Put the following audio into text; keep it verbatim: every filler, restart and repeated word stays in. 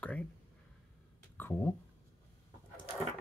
Great. Cool.